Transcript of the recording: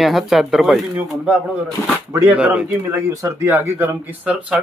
है चादर भाई। बढ़िया गर्म की मिलेगी, सर्दी आ गई गर्म की।